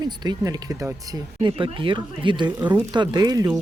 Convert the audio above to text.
Стоїть на ліквідації. Папір від Рута Делюкс.